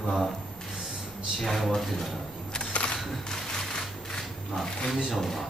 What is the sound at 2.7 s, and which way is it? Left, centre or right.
Single-lens reflex camera, left.